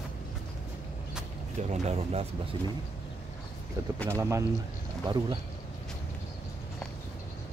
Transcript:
Kita ronda-ronda sebelah sini. Satu pengalaman barulah.